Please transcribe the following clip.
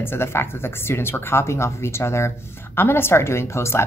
So the fact that the students were copying off of each other, I'm gonna start doing PostLab.